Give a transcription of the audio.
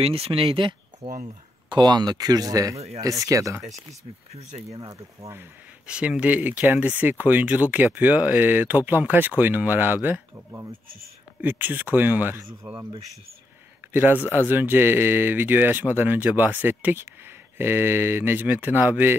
Köyün ismi neydi? Kovanlı. Kovanlı, Kürze, Kovanlı, yani eski adı. Eski ismi Kürze, yeni adı Kovanlı. Şimdi kendisi koyunculuk yapıyor. Toplam kaç koyunun var abi? Toplam 300. 300 koyun var. Kuzu falan 500. Biraz az önce videoyu açmadan önce bahsettik. Necmettin abi.